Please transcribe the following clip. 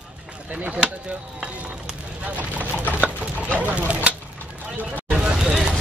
Katanya jatuh, Jo.